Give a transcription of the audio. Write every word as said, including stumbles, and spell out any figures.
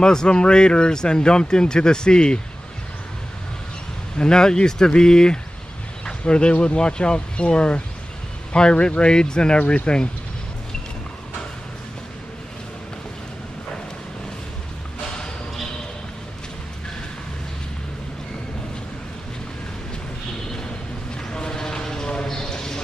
Muslim raiders and dumped into the sea. And that used to be where they would watch out for pirate raids and everything.